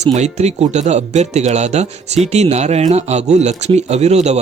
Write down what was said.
ಮೈತ್ರಿಕೂಟದ ಅಭ್ಯರ್ಥಿಗಳಾದ ಸಿಟಿ ನಾರಾಯಣ ಹಾಗೂ ಲಕ್ಷ್ಮಿ ಅವಿರೋಧವಾಗಿ.